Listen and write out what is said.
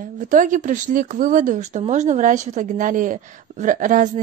В итоге пришли к выводу, что можно выращивать лагенарии в разных